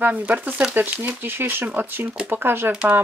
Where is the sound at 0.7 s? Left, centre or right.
Right.